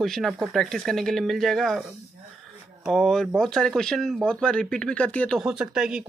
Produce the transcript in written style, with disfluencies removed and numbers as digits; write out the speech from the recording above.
Question आपको practice करने के लिए मिल जाएगा और बहुत सारे क्वेश्चन बहुत बार रिपीट भी करती है, तो हो सकता है कि।